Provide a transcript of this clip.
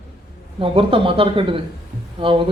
ನಾವು ಬರ್ತಾ ಮಾತಾಡ್ಕೊಂಡ್ವಿ. ಆ.